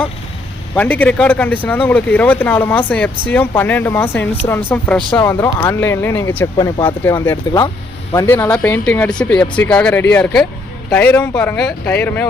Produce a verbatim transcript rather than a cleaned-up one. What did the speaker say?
வண்டிக்கு record condition வந்து உங்களுக்கு இருபத்தி நாலு மாதம் எஃப்சியும் பன்னெண்டு மாதம் இன்சூரன்ஸும் ஃப்ரெஷ்ஷாக வந்துடும். ஆன்லைன்லேயும் நீங்கள் செக் பண்ணி பார்த்துட்டே வந்து எடுத்துக்கலாம். வண்டி நல்லா பெயிண்டிங் அடித்து இப்போ எஃப்சிக்காக ரெடியாக இருக்குது. டயரும் பாருங்கள், டயருமே.